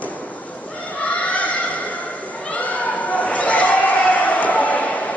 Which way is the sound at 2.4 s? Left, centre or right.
Left.